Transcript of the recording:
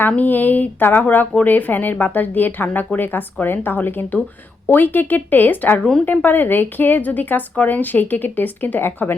আমি এই তাড়াহুড়া করে ফ্যানের বাতাস দিয়ে ঠান্ডা করে কাজ করেন, তাহলে কিন্তু ওই কেকের টেস্ট আর রুম টেম্পারে রেখে যদি কাজ করেন সেই কেকের টেস্ট কিন্তু এক হবে না।